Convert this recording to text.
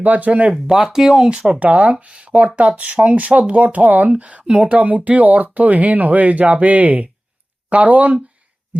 নির্বাচনের বাকি অংশটা অর্থাৎ সংসদ গঠন মোটামুটি অর্থহীন হয়ে যাবে। কারণ